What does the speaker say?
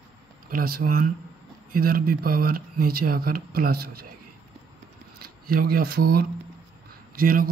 Plus 1, इधर भी power नीचे आकर प्लस हो जाएगी। ये हो गया 4, 0।